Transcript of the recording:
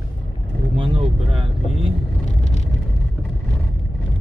Vou manobrar ali.